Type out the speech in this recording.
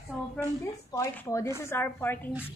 So from this part po, this is our parking.